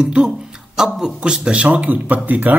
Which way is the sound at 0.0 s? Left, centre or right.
Right.